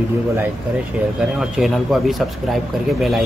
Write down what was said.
Video को like करें, share करें और चैनल को अभी सब्सक्राइब करके बेल।